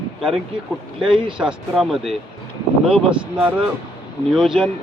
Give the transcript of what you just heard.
कारण की कुठल्याही शास्त्रामध्ये न बसणारं नियोजन.